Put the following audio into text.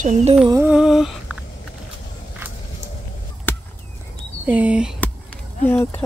Chuẩn đủ. Để nhờ.